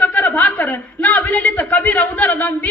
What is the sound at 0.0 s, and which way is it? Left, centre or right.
Speech, left.